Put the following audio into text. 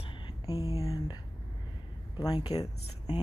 and blankets.